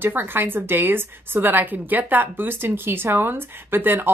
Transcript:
Different kinds of days so that I can get that boost in ketones, but then